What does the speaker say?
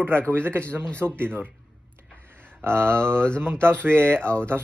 راکوي، ځکه چې زمونږ څوک دی نور، زمونږ تاسو یې او تاسو.